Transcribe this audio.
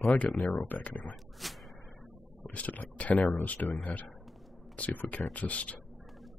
Well, I get an arrow back anyway. Wasted like 10 arrows doing that. Let's see if we can't just...